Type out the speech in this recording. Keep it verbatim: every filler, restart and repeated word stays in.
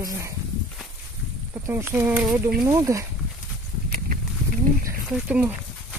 Потому что народу много. Вот, поэтому.